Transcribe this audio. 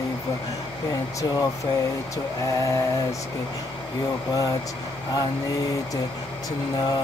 Been too afraid to ask you, but I need to know.